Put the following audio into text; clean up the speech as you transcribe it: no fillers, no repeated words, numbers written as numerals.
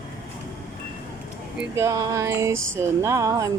Okay guys, so now I'm